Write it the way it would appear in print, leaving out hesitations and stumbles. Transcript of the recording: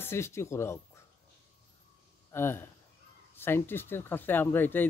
সৃষ্টি করা হোক। হ্যাঁ, সায়েন্টিস্টের কাছে আমরা এটাই।